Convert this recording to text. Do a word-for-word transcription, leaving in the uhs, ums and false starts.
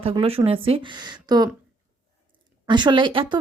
কথাগুলো শুনেছি। তো আসলে এত।